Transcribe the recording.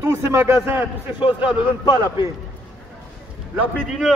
Tous ces magasins, toutes ces choses-là ne donnent pas la paix. La paix d'une heure.